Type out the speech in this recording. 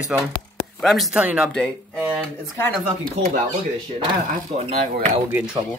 Phone. But I'm just telling you an update, and it's kind of fucking cold out. Look at this shit. I have to go at night or I will get in trouble.